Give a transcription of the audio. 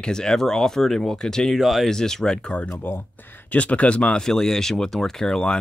Has ever offered and will continue to is this red cardinal ball. Just because of my affiliation with North Carolina.